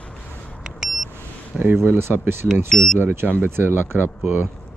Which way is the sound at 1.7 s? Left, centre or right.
Right.